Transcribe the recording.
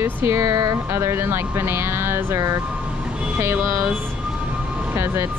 Here other than like bananas or Halos, because it's